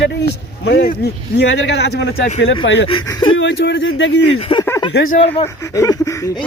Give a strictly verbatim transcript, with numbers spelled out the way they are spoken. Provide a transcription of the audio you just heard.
মানে নি- নিয়াজের কাছে আছে, মানে চাই পেলে পাই। তুই ওই ছবিটা যদি দেখিস, হেসে পর। এই।